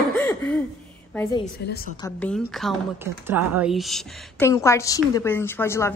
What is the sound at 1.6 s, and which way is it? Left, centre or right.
Speech, left.